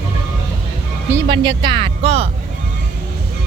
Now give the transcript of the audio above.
นี่บรรยากาศก็